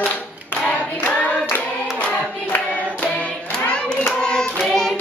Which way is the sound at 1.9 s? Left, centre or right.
Left.